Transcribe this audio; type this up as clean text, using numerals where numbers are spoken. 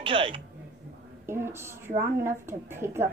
Cake. And it's strong enough to pick up.